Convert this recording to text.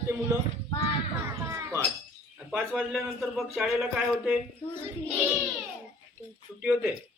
ते मुलं 5. 5 वाजल्यानंतर बघ शाळेला काय होते? सुट्टी होते.